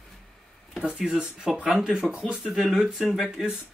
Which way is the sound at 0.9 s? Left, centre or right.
Centre.